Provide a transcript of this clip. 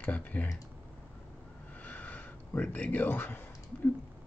Up here. Where'd they go?